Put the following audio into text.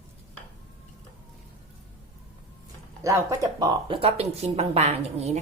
เราก็จะปอกแล้วก็เป็นชิ้นบางๆอย่างนี้นะ